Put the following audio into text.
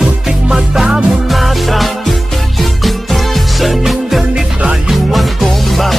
Putih matamu nata, senyum genit rayuan gombal.